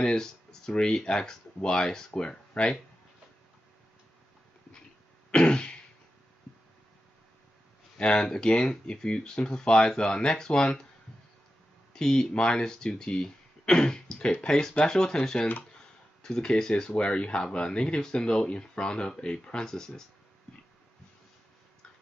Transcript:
Minus 3xy squared, right? And again, if you simplify the next one, t minus 2t. Okay, pay special attention to the cases where you have a negative symbol in front of a parenthesis.